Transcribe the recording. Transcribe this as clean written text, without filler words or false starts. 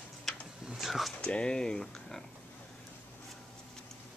Dang.